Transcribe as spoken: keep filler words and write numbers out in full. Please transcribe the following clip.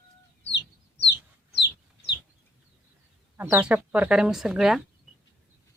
आता अशा प्रकारे मी सगळ्या.